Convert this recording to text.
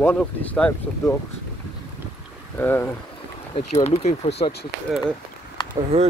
One of these types of dogs, that you are looking for such a herd.